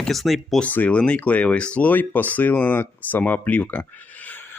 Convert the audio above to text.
Якісний посилений клеєвий слой, посилена сама плівка.